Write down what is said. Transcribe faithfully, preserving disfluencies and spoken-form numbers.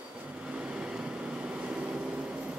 (no speech)